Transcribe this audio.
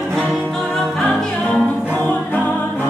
El toro.